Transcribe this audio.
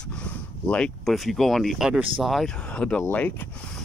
Lake. But if you go on the other side of the lake,